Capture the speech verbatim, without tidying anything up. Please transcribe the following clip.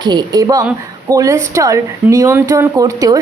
এবং কোলেস্ট্রল নিয়ন্ত্রণ করতেও।